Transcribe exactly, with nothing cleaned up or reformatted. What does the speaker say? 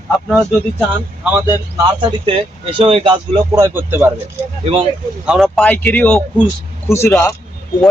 আপনারা যদি চান আমাদের নার্সারিতে এসেও এই গাছগুলো ক্রয় করতে পারবেন এবং আমরা পাইকারি ও খুচরা। উভয়।